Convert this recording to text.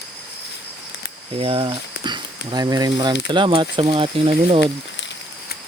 Kaya maraming maraming salamat sa mga ating nanonood.